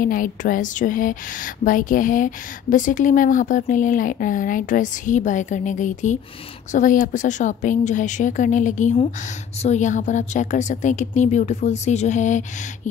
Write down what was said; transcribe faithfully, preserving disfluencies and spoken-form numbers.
Night dress जो है bye किया है। बेसिकली मैं वहाँ पर अपने लिए नाइट ड्रेस ही बाय करने गई थी। सो वही आपके साथ शॉपिंग जो है शेयर करने लगी हूँ। सो यहाँ पर आप चेक कर सकते हैं कितनी ब्यूटीफुल सी जो है।